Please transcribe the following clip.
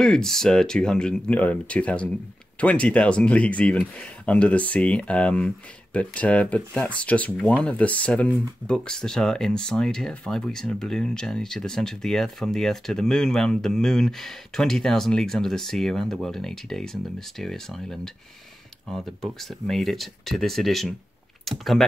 Includes 200, 2,000, 20,000 Leagues even Under the Sea. But that's just one of the 7 books that are inside here. 5 Weeks in a Balloon, Journey to the Center of the Earth, From the Earth to the Moon, Round the Moon, 20,000 Leagues Under the Sea, Around the World in 80 Days, and The Mysterious Island are the books that made it to this edition. Come back.